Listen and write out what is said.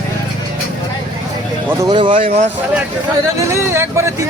কত করে ভাই মাছ? এটা নিলি একবারে।